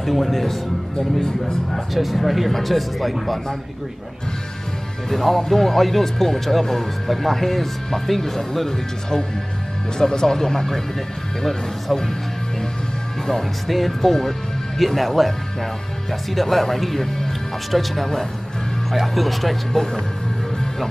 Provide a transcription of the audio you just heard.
Doing this, you know what I mean? My chest is right here. My chest is like about 90 degrees, right? And then all you doing is pulling with your elbows. Like my hands, my fingers are literally just holding your stuff. That's all I'm doing. I'm not gripping it. They literally just holding. And you're gonna extend forward, getting that lat. Now, y'all see that lat right here? I'm stretching that lat. I feel a stretch in both of them. And I'm